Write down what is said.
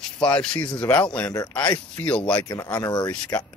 5 seasons of Outlander, I feel like an honorary Scot.